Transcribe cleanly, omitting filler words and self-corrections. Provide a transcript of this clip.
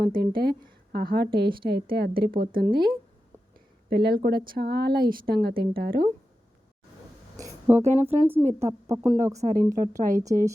తింటే ఆహా, టేస్ట్ అయితే అదిరిపోతుంది. పిల్లలు కూడా చాలా ఇష్టంగా తింటారు. ఓకేనా ఫ్రెండ్స్, మీరు తప్పకుండా ఒకసారి ఇంట్లో ట్రై చేసి.